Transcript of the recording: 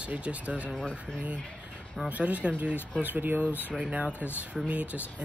It just doesn't work for me. So I'm just gonna do these post videos right now because for me it just